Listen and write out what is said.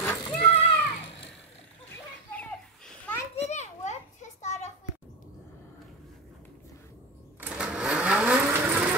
Yeah! Mine didn't work to start off with.